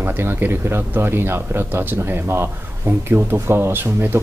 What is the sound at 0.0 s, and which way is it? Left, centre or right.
Speech, right.